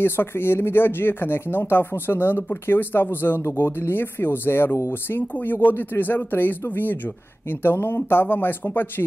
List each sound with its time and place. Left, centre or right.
0.0 s speech: left
5.5 s speech: left